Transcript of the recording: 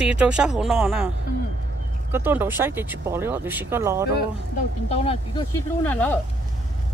Đi trâu sát hồ nọ nè. Có tuần đầu sai thì chỉ bỏ liu thì chỉ có lo đâu. Đâu chính tao là chỉ có xít luôn nè lỡ.